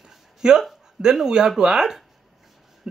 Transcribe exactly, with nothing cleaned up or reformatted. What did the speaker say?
Here then we have to add.